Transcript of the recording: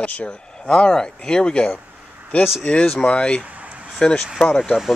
I'd share it. All right, here we go. This is my finished product, I believe.